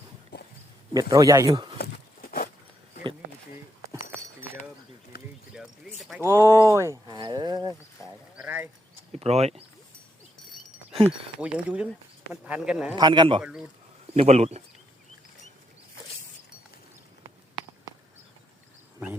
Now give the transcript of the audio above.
เบ็ดเราใหญ่อยู่ โอ้ยหาเอ้ยตาย อะไร เรียบร้อย โอ้ยยังอยู่ยังมันพันกันนะ พันกันบ่ นึกว่าหลุด ไหน